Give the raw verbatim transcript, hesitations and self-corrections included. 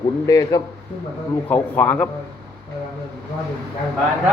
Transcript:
ขุนเดชครับ ลูกเขาขวางครับ ผ่านครับ